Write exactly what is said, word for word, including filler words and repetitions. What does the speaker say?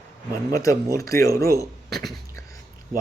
Manmatha ಮೂರ್ತಿಯವರು.